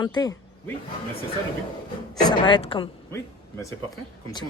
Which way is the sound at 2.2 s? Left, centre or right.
Centre.